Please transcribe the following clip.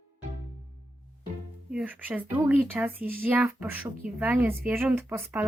Już przez długi czas jeździłam w poszukiwaniu zwierząt po spalonych.